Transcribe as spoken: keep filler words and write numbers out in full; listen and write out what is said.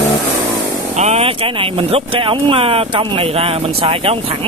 À, cái này mình rút cái ống cong này ra, mình xài cái ống thẳng.